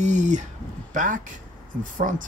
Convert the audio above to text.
The back and front.